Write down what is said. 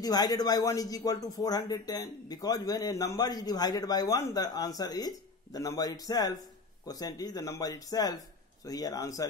Divided by 1 is equal to 410, because when a number is divided by 1, the answer is the number itself, quotient is the number itself. So here answer.